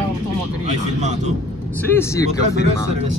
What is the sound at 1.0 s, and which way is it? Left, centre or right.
Speech, right.